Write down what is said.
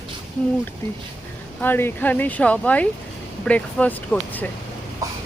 মূর্তি। আর এখানে সবাই ব্রেকফাস্ট করছে।